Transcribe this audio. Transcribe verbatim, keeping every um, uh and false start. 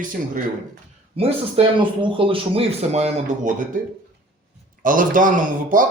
Вісім гривень. Ми системно слухали, що ми все маємо доводити, але в даному випадку.